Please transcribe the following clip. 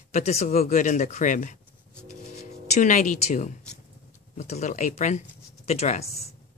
But this will go good in the crib. $2.92 with the little apron, the dress.